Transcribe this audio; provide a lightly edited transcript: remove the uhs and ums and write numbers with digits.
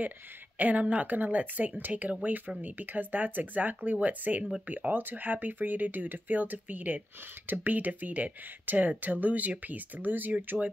And I'm not going to let Satan take it away from me, because that's exactly what Satan would be all too happy for you to do, to feel defeated, to be defeated, to lose your peace, to lose your joy.